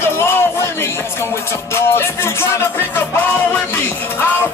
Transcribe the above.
Along with me. Best come with your dogs if you tryna pick a bone with me. I don't.